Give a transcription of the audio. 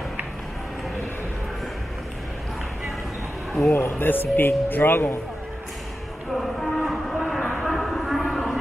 Whoa, that's a big dragon.